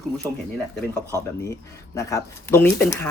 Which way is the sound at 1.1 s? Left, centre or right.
Centre.